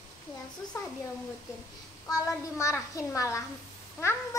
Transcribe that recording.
Yang susah dilembutin. Kalau dimarahin malah ngambek.